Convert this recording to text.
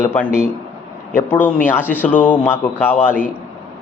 తెలపండి. ఎప్పుడూ మీ ఆశీస్సులు మాకు కావాలి.